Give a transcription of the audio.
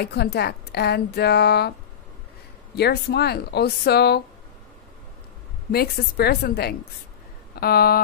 Contact and your smile also makes this person thinks.